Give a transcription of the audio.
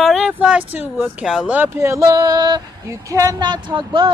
Butterflies to a caterpillar. You cannot talk.